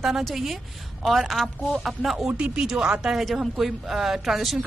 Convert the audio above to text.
बताना चाहिए और आपको अपना OTP जो आता है जब हम कोई ट्रांजेक्शन।